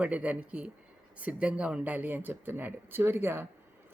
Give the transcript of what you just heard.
పడేదానికి సిద్ధంగా ఉండాలి అని చెప్తున్నాడు. చివరిగా.